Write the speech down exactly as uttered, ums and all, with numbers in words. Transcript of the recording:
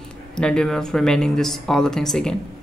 And I do remaining this all the things again.